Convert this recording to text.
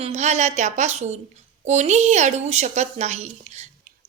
तुम्हाला त्यापासून कोणीही अडवू शकत नाही.